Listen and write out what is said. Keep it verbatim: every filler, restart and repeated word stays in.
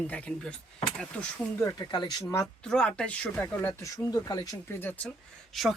দেখেন ভিউয়ার্স, এত সুন্দর একটা কালেকশন, মাত্র আঠাইশশো টাকা হলে এত সুন্দর কালেকশন পেয়ে যাচ্ছেন।